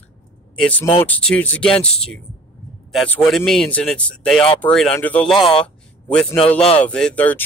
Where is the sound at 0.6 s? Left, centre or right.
Centre.